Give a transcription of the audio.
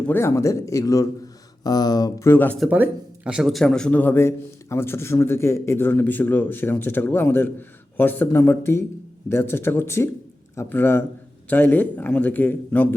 পরে আমাদের এগুলোর প্রয়োগ আসতে পারে। আশা করছি আমরা সুন্দরভাবে আমাদের ছোটো শ্রমিকদেরকে এই ধরনের বিষয়গুলো শেখানোর চেষ্টা করব। আমাদের হোয়াটসঅ্যাপ নাম্বারটি দেওয়ার চেষ্টা করছি, আপনারা চাইলে আমাদেরকে নক।